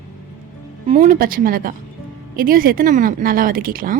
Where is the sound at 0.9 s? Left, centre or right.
Centre.